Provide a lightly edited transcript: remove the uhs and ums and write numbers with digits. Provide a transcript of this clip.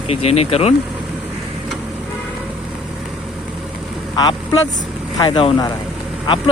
की जेणेकरून आपलाच फायदा होणार आहे, आपलं.